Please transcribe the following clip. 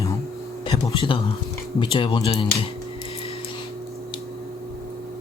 해봅시다. 밑자의 본전인데.